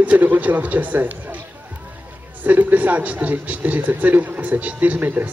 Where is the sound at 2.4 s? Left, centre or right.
Right.